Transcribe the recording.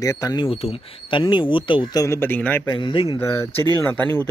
தண்ணி ஊற்றுவோம். தண்ணி ஊற்ற ஊற்ற வந்து பார்த்திங்கன்னா இப்போ வந்து இந்த செடியில் நான் தண்ணி ஊற்ற.